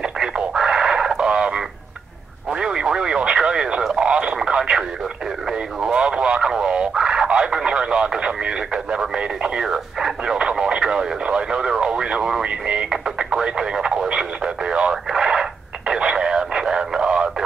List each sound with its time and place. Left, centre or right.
0.6 s radio: centre
2.5 s a sound: centre
3.4 s radio: centre